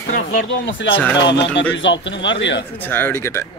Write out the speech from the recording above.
Taraflarda olması lazım abi. Onlar 106'nın vardı ya. ചായ കുടിക്കട്ടെ.